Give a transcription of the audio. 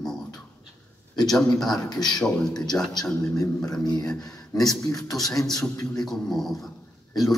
Moto. E già mi par che sciolte giaccian le membra mie, né spirto senso più le commova, e lor.